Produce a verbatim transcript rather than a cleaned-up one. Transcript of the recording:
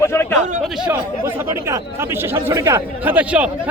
টাকা, পঁচিশশো, ছাব্বিশ টাকা, ছাব্বিশশো, সাতশো টাকা, সাতাশশো।